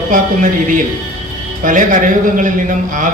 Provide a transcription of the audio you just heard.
ഉറപ്പാക്കുന്ന രീതിയിൽ പല കരയോഗങ്ങളിൽ നിന്നും.